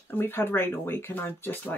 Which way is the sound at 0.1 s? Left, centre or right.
Left.